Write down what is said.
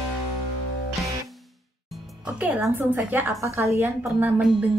Oke, langsung saja, apa kalian pernah mendengar